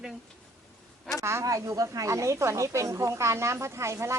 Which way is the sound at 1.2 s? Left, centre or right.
Right.